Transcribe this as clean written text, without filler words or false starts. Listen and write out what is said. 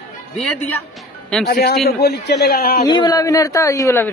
दे दिया। M16 गोली चलेगा। ये वाला भी नहीं रहता, ये वाला भी।